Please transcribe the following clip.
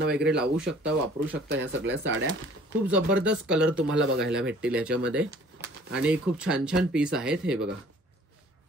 वगैरे लावू शकता, वापरू शकता. ह्या सगळ्या साड्या खूप जबरदस्त कलर तुम्हाला बघायला भेटतील ह्याच्यामध्ये आणि खूप छान छान पीस आहेत. हे बघा.